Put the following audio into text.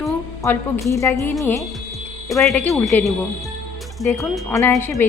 অল্প ঘি লাগিয়ে নিয়ে এবার এটাকে উল্টে নিব। দেখুন অনায়াসে।